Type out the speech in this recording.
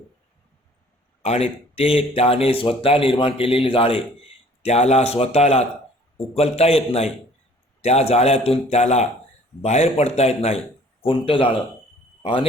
आणि ते त्याने स्वतः निर्माण केलेले जाळे त्याला स्वतःलाच उकलता येत नाही, त्या जाळ्यातून त्याला बाहेर पडता येत नाही. कोणतं जाळं? अनेक.